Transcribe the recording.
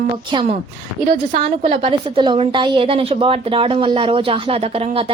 ముఖ్యము. ఈరోజు సానుకూల పరిస్థితులు ఉంటాయి. ఏదైనా శుభవార్త రావడం వల్ల రోజు ఆహ్లాదకరంగా.